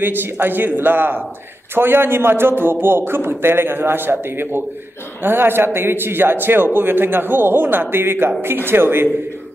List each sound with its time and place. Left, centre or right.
0.0 s a man's voice: right